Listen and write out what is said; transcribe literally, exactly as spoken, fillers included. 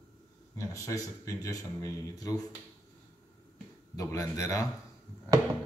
Nie, sześćset pięćdziesiąt mililitrów do blendera.